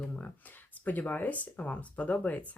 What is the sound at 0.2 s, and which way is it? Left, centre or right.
Speech, left.